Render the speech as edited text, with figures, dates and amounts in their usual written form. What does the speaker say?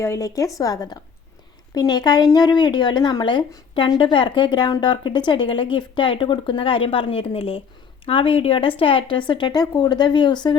വീഡിയോയിലേക്ക് സ്വാഗതം. പിന്നെ കഴിഞ്ഞ ഒരു വീഡിയോയിൽ നമ്മൾ 2 പേർക്ക് ഗ്രൗണ്ട് ഓർക്കിഡ് ചെടികൾ ഗിഫ്റ്റായിട്ട് കൊടുക്കുന്ന കാര്യം പറഞ്ഞിരുന്നില്ലേ? ആ വീഡിയോയുടെ സ്റ്റാറ്റസ് ഇട്ടിട്ട് കൂടുതൽ വ്യൂസ്.